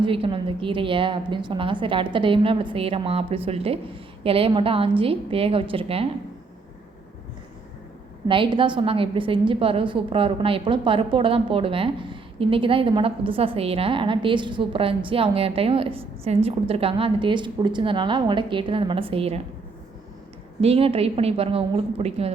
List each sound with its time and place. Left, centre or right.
0.0 s a woman's voice: right
8.3 s a woman's voice: right
20.6 s a woman's voice: right